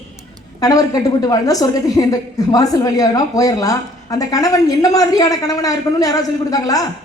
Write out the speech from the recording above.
கணவர் கட்டுப்பட்டு வாழ்ந்தா சொர்க்கத்துக்கு எந்த வாசல் வழியாக போயிடலாம். அந்த கணவன் என்ன மாதிரியான கணவனா இருக்கணும்னு யாராவது சொல்லி கொடுத்தாங்களா?